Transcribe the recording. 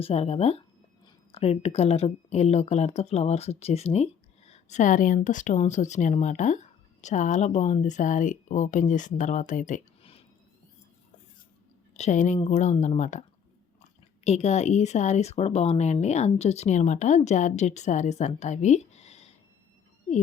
చూసారు కదా, red colour yellow కలర్తో ఫ్లవర్స్ వచ్చేసినాయి. శారీ అంతా స్టోన్స్ వచ్చినాయి అనమాట. చాలా బాగుంది శారీ ఓపెన్ చేసిన తర్వాత అయితే షైనింగ్ కూడా ఉందన్నమాట. ఇక ఈ శారీస్ కూడా బాగున్నాయండి. అంచు వచ్చినాయి అనమాట. జార్జెట్ శారీస్ అంట ఇవి.